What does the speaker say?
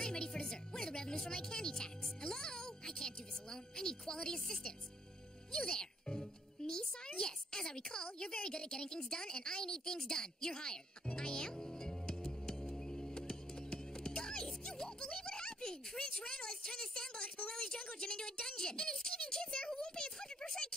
I'm ready for dessert. Where are the revenues for my candy tax? Hello? I can't do this alone. I need quality assistance. You there! Me, sire? Yes, as I recall, you're very good at getting things done, and I need things done. You're hired. I am? Guys, you won't believe what happened! Prince Randall has turned the sandbox below his jungle gym into a dungeon. And he's keeping kids there who won't pay his 100%